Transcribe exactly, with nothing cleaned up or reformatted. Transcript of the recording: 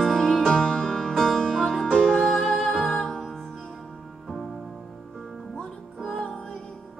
You. Wanna grow with you. I wanna grow with.